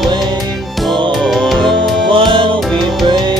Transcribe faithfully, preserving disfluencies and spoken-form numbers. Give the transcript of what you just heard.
Wait for? Why don't we break?